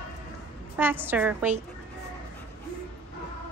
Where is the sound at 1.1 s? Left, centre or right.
Centre.